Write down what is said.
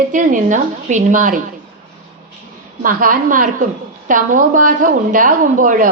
നിന്ന് പിന്മാറി. മഹാന്മാർക്കും തമോബാധ ഉണ്ടാകുമ്പോൾ.